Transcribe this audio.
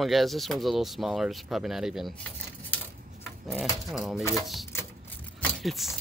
Guys, this one's a little smaller. It's probably not even, I don't know, maybe it's